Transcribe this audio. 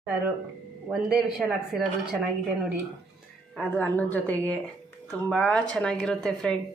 ಸಾರು ಒಂದೇ ವಿಷಲ್ ಹಾಕ್ಸಿರೋದು ಚೆನ್ನಾಗಿದೆ ನೋಡಿ. ಅದು ಅನ್ನದ ಜೊತೆಗೆ ತುಂಬ ಚೆನ್ನಾಗಿರುತ್ತೆ ಫ್ರೆಂಡ್.